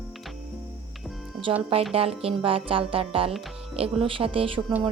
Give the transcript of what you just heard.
জলপাইয়ের ডাল কিংবা চালতার ডাল, এগুলোর সাথে শুকনো।